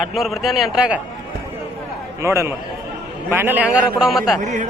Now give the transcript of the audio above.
800 ಬಿಡ್ತೇನೆ ಎಂಟ್ರಾಗ ನೋಡೇನ್ ಮತ್ತೆ. ಫೈನಲ್ ಹೆಂಗಾರ ಕೊಡವ ಮತ್ತೆ.